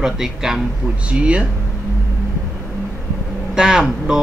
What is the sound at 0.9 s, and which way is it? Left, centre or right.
Speech, centre.